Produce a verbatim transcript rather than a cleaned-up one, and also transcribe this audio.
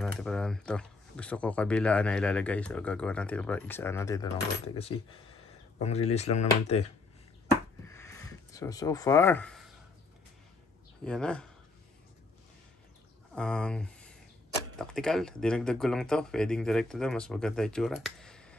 Natin pala ito. Gusto ko kabilaan na ilalagay. So gagawa natin para iksaan natin ito ng konti kasi pang release lang naman ito eh. So, so far, yan na. Ang tactical. Dinagdag ko lang to. Pwedeng direkto daw. Mas maganda itsura.